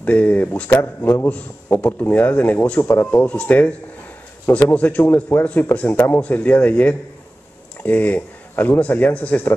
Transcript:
De buscar nuevas oportunidades de negocio para todos ustedes. Nos hemos hecho un esfuerzo y presentamos el día de ayer algunas alianzas estratégicas.